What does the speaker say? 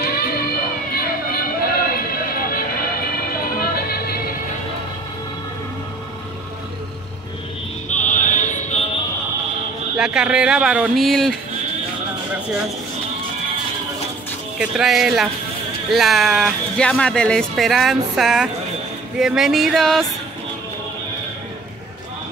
La carrera varonil. Gracias. Que trae la llama de la esperanza. Bienvenidos.